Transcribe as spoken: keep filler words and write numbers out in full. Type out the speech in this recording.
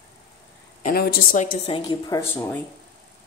And I would just like to thank you personally.